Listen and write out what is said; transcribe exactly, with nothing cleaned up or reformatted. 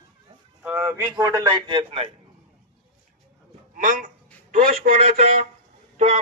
अं, वीज board light देत नाही. मग दोष कोणाचा? तो.